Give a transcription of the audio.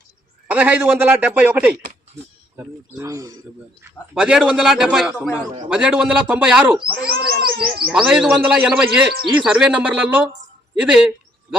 1571, 1770, 1796, 1580 ఏ ఈ సర్వే నంబర్లలో ఇది.